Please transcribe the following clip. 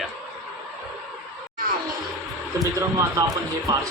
तर मित्रांनो, आता आपण हे पार्सल.